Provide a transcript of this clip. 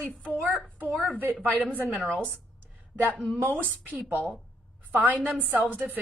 Four vitamins and minerals that most people find themselves deficient.